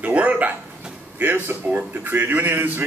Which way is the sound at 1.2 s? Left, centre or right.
Right.